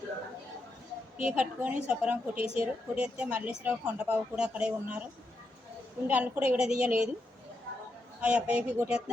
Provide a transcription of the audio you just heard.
P కట్టుకొని శుభ్రం కొట్టేశారు. కొట్టేస్తే మల్లేశ్వరరావు, కొండబాబు కూడా అక్కడే ఉన్నారు. ఉండి వాళ్ళు కూడా విడదీయలేదు. ఆ అబ్బాయికి కొట్టేస్తున్నారు.